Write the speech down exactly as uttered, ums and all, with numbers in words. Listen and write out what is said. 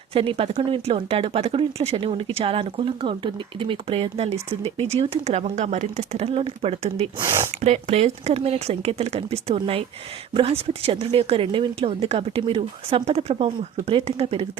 శని పదకొండు ఇంట్లో ఉంటాడు. పదకొండు ఇంట్లో శని ఉనికి చాలా అనుకూలంగా ఉంటుంది. ఇది మీకు ప్రయోజనాలు ఇస్తుంది. మీ జీవితం క్రమంగా మరింత స్థిరంలోనికి పడుతుంది. ప్ర ప్రయోజనకరమైన సంకేతాలు కనిపిస్తూ ఉన్నాయి. బృహస్పతి చంద్రుని యొక్క రెండవ ఇంట్లో ఉంది కాబట్టి మీరు సంపద ప్రభావం విపరీతంగా పెరుగుతుంది.